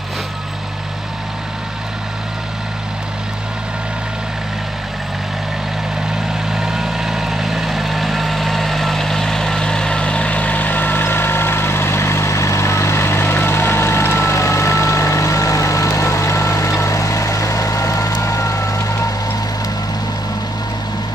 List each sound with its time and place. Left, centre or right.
6.5 s vehicle: centre; by 18.8 s left